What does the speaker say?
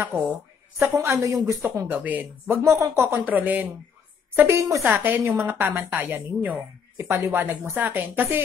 Ako sa kung ano yung gusto kong gawin. Huwag mo akong kokontrolin. Sabihin mo sa akin yung mga pamantayan ninyo. Ipaliwanag mo sa akin. Kasi